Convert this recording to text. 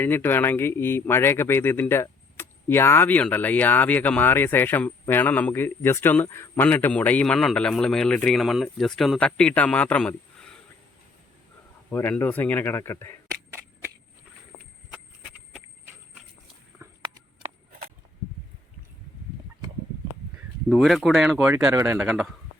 കഴിഞ്ഞിട്ട് വേണമെങ്കിൽ ഈ മഴയൊക്കെ പെയ്ത് ഇതിന്റെ ഈ ആവിയുണ്ടല്ലോ, ഈ ആവിയൊക്കെ മാറിയ ശേഷം വേണം നമുക്ക് ജസ്റ്റ് ഒന്ന് മണ്ണിട്ട് മൂടാം. ഈ മണ്ണുണ്ടല്ലോ നമ്മൾ മേളിലിട്ടിരിക്കുന്ന മണ്ണ് ജസ്റ്റ് ഒന്ന് തട്ടിയിട്ടാൽ മാത്രം മതി. അപ്പോൾ 2 ദിവസം ഇങ്ങനെ കിടക്കട്ടെ. ദൂരെ കൂടെയാണ് കോഴിക്കാർ ഇവിടെ ഉണ്ട് കണ്ടോ.